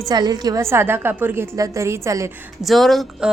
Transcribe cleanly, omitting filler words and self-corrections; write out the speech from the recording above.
चालेल किंवा साधा कापूर घेतला तरी चालेल. जो.